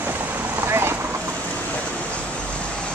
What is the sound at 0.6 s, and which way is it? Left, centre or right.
Boat, right.